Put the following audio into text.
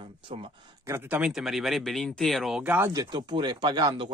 Insomma, gratuitamente mi arriverebbe l'intero gadget, oppure pagando.